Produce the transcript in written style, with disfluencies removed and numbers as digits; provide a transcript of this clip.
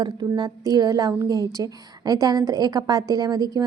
वरतून ना तीळ लावून घ्यायचे आणि त्यानंतर एका पातेल्यामध्ये किंवा.